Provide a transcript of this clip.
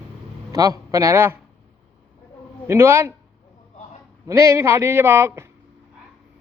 เอาไปไหนล่ะ ยินดวน มานี่มีข่าวดีจะบอก